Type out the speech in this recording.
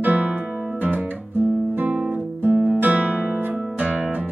(no speech)